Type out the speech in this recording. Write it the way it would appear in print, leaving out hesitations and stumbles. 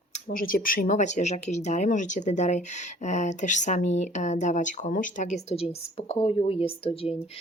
Możecie przyjmować też jakieś dary, możecie te dary też sami dawać komuś. Tak, jest to dzień spokoju, jest to dzień